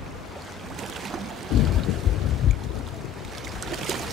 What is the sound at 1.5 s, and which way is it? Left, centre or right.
Boat, left.